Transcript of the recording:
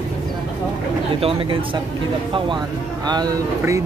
Dito kami guys sa Kidapawan, Alfredo.